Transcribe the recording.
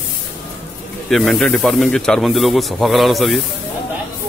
ये maintenance department के चार बंदे लोगों को सफा करा रहा सर ये।